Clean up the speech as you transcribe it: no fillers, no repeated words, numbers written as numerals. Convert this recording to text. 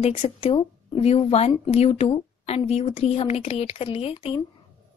देख सकते हो view 1, view 2 and view 3 हमने क्रिएट कर लिए 3।